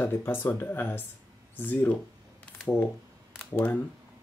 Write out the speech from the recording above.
The password as 041.